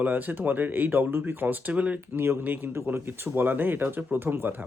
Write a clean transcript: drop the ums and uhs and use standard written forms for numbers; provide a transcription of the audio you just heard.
বলা আছে। তোমাদের এই ডব্লিউপি কনস্টেবলের নিয়োগ নিয়ে কিন্তু কোনো কিছু বলা নেই, এটা হচ্ছে প্রথম কথা।